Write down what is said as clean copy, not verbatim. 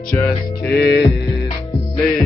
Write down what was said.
Just kidding.